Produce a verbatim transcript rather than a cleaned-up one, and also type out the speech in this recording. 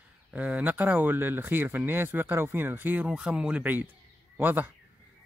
آه، نقراو الخير في الناس ويقراو فينا الخير ونخموا لبعيد. واضح.